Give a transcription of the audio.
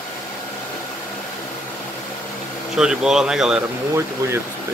Show de bola, né, galera? Muito bonito.